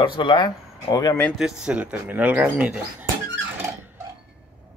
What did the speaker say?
Solar, obviamente este se le terminó el gas, miren.